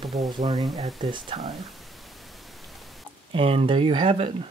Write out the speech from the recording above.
Capable of learning at this time. And there you have it.